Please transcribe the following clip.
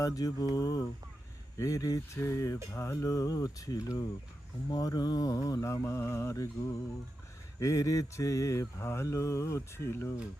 বাজবো, এর চেয়ে ভালো ছিল মরণ আমার গো, এর চেয়ে ভালো ছিল।